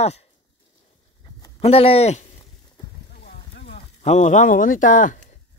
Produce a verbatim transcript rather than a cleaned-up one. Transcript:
Ándale. Vamos, vamos, bonita.